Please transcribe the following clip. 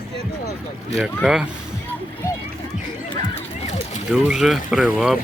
Яка дуже приваблива.